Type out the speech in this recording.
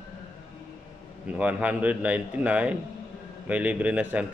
199, may libre na siyang.